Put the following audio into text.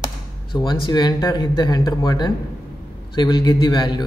So once you enter, hit the enter button, so you will get the value.